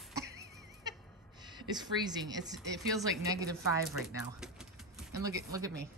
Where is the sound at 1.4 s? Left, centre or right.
Centre.